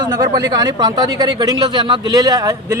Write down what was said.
नगरपालिका आणि प्रांताधिकारी गडहिंग्लज यांना दिलेले.